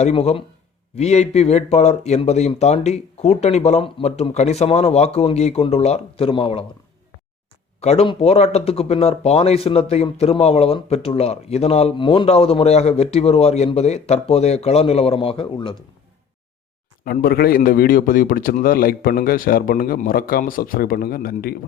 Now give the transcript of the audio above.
அறிமுகம், VIP வேட்பாளர் என்பதையும் தாண்டி கூட்டணி பலம் மற்றும் கணிசமான வாக்கு வங்கியை கொண்டுள்ளார் திருமாவளவன். கடும் போராட்டத்துக்கு பின்னர் பானை சின்னத்தையும் திருமாவளவன் பெற்றுள்ளார். இதனால் மூன்றாவது முறையாக வெற்றி பெறுவார் என்பதே தற்போதைய கள நிலவரமாக உள்ளது. நண்பர்களே, இந்த வீடியோ பதிவு பிடிச்சிருந்தால் லைக் பண்ணுங்கள், ஷேர் பண்ணுங்கள், மறக்காமல் சப்ஸ்கிரைப் பண்ணுங்கள். நன்றி.